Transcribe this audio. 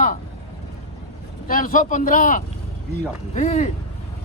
315۔ 20۔ 20۔